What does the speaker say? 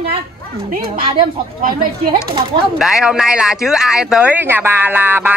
Tí bà đem sọt xoài đây chia hết cho bà con. Đấy, hôm nay là chứ ai tới nhà bà là bà.